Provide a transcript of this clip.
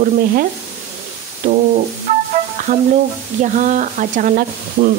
में है। तो हम लोग यहाँ अचानक।